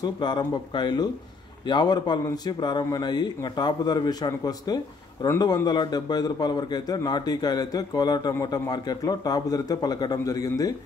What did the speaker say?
ప్రారంభ కాయలు 50 రూపాయల నుంచి ప్రారంభమైనాయి. ఇంకా టాప్ ధర విషయానికి వస్తే 275 రూపాయల వరకు అయితే నాటికాయలు అయితే కోలార్ టమోటా మార్కెట్లో టాప్ ధర అయితే పలకడం జరిగింది.